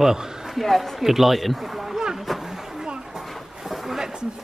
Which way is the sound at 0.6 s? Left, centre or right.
Centre.